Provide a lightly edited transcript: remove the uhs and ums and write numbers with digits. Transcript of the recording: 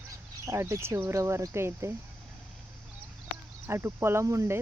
అటు చివరి వరకు అయితే అటు పొలం ఉండే.